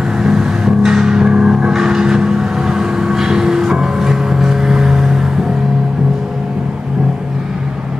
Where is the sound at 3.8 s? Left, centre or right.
Centre.